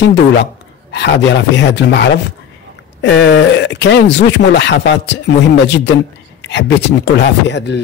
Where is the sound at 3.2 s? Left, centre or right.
Left.